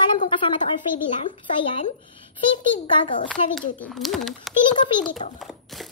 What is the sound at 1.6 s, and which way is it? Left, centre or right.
Speech, left.